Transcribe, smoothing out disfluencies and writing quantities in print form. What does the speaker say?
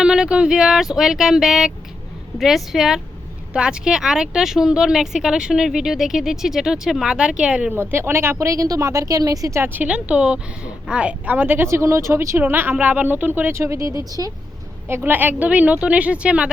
আসসালামু আলাইকুম viewers, welcome back dress fair. তো আজকে আরেকটা সুন্দর ম্যাক্সি কালেকশনের ভিডিও দেখিয়ে দিচ্ছি, যেটা হচ্ছে মাদার কেয়ারের মধ্যে। অনেক আপুরাই কিন্তু mother care maxi চাচ্ছিলেন, তো আমাদের কাছে কোনো ছবি ছিল না, আমরা আবার নতুন করে ছবি দিয়ে দিচ্ছি। এগুলো একদমই নতুন এসেছে মাদার।